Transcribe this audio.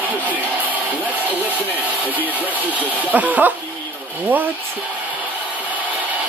Interesting. Let's listen in as he addresses the WWE Universe. What?